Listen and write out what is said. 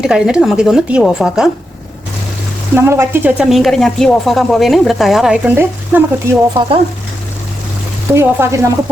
കഴിഞ്ഞിട്ട് നമുക്കിതൊന്ന് തീ ഓഫാക്കാം. നമ്മൾ വറ്റിച്ച് വെച്ച മീൻകറി ഞാൻ തീ ഓഫാക്കാൻ പോവേണ്. ഇവിടെ തയ്യാറായിട്ടുണ്ട്. നമുക്ക് തീ ഓഫാക്കാം. തീ ഓഫാക്കിയിട്ട് നമുക്ക്.